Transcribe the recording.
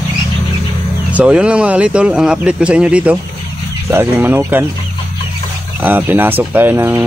So yun lang mga little ang update ko sa inyo dito sa aking manukan. Pinasok tayo ng